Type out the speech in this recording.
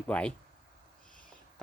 ไหว